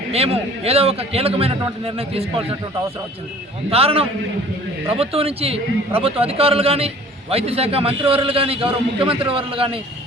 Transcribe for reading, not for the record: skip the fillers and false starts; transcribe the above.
మేము ఏదో ఒక కీలకమైనటువంటి నిర్ణయం తీసుకోవాల్సినటువంటి అవసరం వచ్చింది. కారణం, ప్రభుత్వం నుంచి ప్రభుత్వ అధికారులు కానీ, వైద్య శాఖ మంత్రివర్యులు కానీ, గౌరవ ముఖ్యమంత్రి వర్యులు కానీ